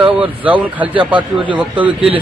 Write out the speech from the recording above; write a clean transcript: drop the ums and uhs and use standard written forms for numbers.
जाऊन खालच्या पातळीवर जे वक्तव्य केले.